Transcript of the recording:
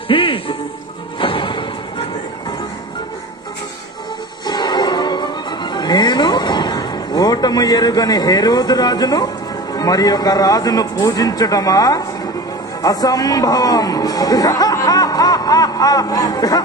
నేను ఓటము ఎరుగని హేరోదు రాజును మరి ఒక రాజును పూజించటమా? అసంభవం.